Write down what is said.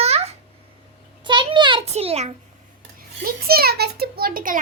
சட்னி அரைச்சிடலாம். மிக்சியில் ஃபஸ்ட்டு போட்டுக்கலாம்.